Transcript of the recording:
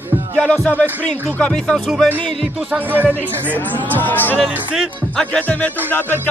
Ya lo sabes, Sprint, tu cabeza un souvenir y tu sangre el elixir. El elixir, ¿a qué te meto un uppercut?